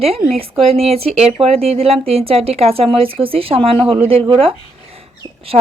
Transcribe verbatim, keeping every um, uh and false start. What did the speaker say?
Mix করে নিয়েছি। এরপরে দিয়ে দিলাম তিন চারটি কাঁচামরিচ কুচি, সামান্য হলুদের গুঁড়ো।